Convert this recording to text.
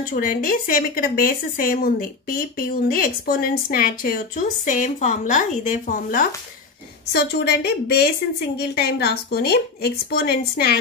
చూడండి, సేమ్ ఇక్కడ base same ఉంది, పి పి ఉంది, ఎక్స్పోనెంట్స్ని యాడ్ చేయొచ్చు, సేమ్ ఫార్ములా, ఇదే ఫార్ములా. సో చూడండి, base in single time రాసుకొని ఎక్స్పోనెంట్స్ని యాడ్.